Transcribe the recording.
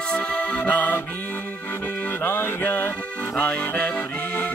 Namignila je najle.